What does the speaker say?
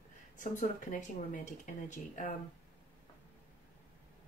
Some sort of connecting romantic energy.